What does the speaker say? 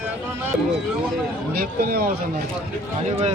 చెప్తూనే అవుతున్నా.